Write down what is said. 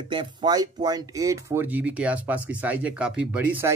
सकते हैं 5.84 GB के आसपास की साइज है, काफी बड़ी साइज।